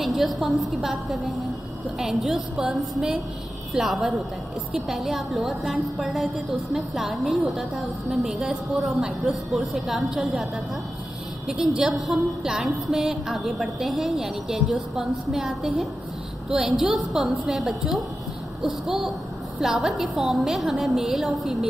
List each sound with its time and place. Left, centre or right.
0.0 s a woman's voice: centre